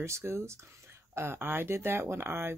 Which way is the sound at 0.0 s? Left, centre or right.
Right.